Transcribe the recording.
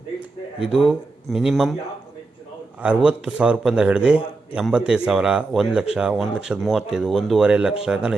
ಇದು ಮಿನಿಮಮ್ 60,000 ರೂಪಾಯಿಂದ ಹಿಡಿದು 85,000, 1 ಲಕ್ಷ, 1,35,000, 1.5 ಲಕ್ಷ.